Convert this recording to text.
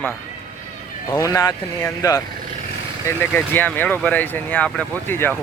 ભવનાથની અંદર, એટલે કે જ્યાં મેળો ભરાય છે ત્યાં આપણે પહોંચી જાવ.